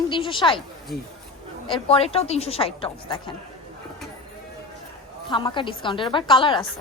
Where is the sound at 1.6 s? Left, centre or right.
Centre.